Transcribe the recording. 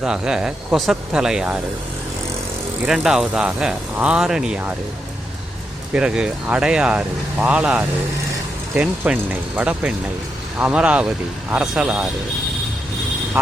கொசத்தலையாறு, இரண்டாவதாக ஆரணி ஆறு, பிறகு அடையாறு, பாலாறு, தென்பெண்ணை, வடபெண்ணை, அமராவதி, அரசலாறு.